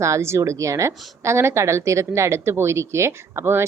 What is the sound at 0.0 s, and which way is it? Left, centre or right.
Speech, right.